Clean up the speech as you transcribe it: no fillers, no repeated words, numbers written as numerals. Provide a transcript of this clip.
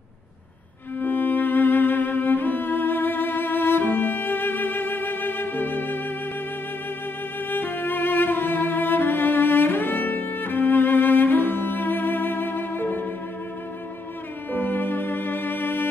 (no speech)